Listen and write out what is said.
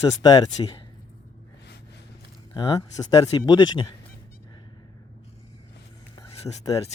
Сестерцій. А? Сестерцій буде чи ні? Сестерцій.